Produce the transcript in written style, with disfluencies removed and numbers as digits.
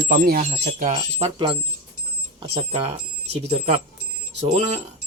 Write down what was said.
Pump niya at saka spark plug at saka CVTor cap. So una.